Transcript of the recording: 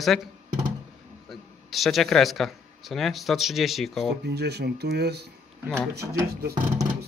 Trzecia kreska, co nie? 130 koło. 150 tu jest. No. 130 do.